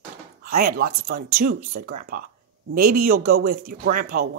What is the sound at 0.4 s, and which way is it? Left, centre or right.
Speech, right.